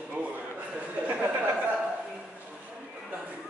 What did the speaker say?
Oh, yeah.